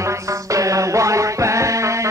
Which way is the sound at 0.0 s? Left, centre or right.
Right.